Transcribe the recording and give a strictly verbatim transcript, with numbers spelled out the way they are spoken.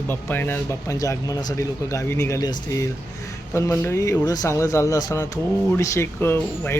बाप्पा येणार, बाप्पांच्या आगमनासाठी लोक गावी निघाले असतील. पण मंडळी, एवढं चांगलं चाललं असताना थोडीशी एक वाईट.